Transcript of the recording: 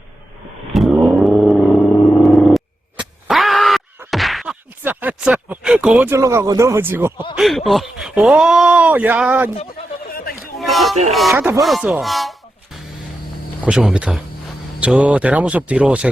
아! 자, 공원절로 가고 넘어지고. 오, 야. 한타 벌었어. 95m. 저 대나무숲 뒤로.